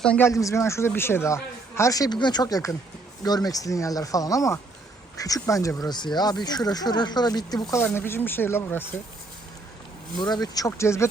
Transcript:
Geldiğimiz hemen şurada bir şey daha. Her şey birbirine çok yakın. Görmek istediğin yerler falan ama küçük bence burası ya. Abi şura şura şura bitti bu kadar. Ne biçim bir şehir la burası. Bura bir çok cezbet.